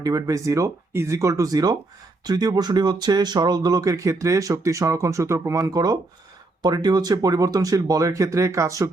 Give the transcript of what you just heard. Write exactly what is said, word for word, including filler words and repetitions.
Divide by zero is equal to zero. তৃতীয় প্রশ্নটি হচ্ছে সরল দোলকের ক্ষেত্রে শক্তি সংরক্ষণ সূত্র প্রমাণ করো। পরেরটি হচ্ছে পরিবর্তনশীল বলের ক্ষেত্রে কাজ।